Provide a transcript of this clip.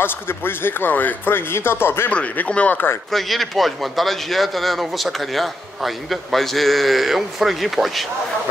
Depois reclama aí. Franguinho tá top. Vem, Bruninho, vem comer uma carne. Franguinho ele pode, mano. Tá na dieta, né? Não vou sacanear ainda. Mas é um franguinho pode.